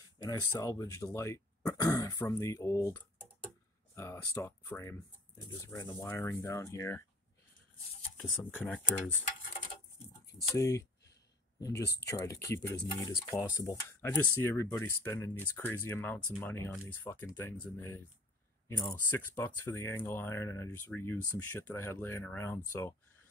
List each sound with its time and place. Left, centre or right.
0.2 s speech: centre
8.2 s speech: centre
10.4 s speech: centre
11.7 s speech: left
12.1 s speech: centre